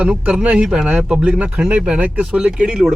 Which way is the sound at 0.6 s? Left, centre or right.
Right.